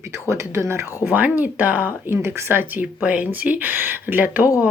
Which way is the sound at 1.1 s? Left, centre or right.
Right.